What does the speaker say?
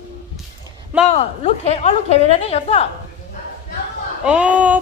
Mà lúc thế, lúc thế về đây này nhớ sao? Ô.